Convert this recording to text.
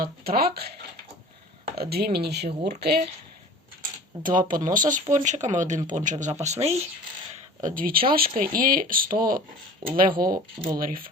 Трак, дві мініфігурки, два подноса з пончиками, один пончик запасний, дві чашки і 100 лего доларів.